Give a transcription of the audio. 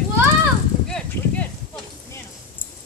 Whoa! We're good. We're good. Look, banana.